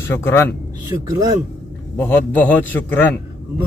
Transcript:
Shukran. Shukran. बहुत बहुत शुक्रान।